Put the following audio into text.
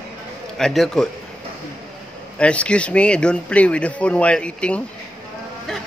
Ada kot. Excuse me, don't play with the phone while eating.